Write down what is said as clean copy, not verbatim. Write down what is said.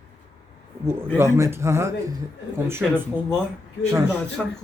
Bu rahmetli ha, konuşuyor musun? Telefon var. Şimdi açsam.